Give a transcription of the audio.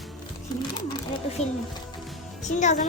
Filmde mi? Evet, bu filmi. Şimdi o zaman.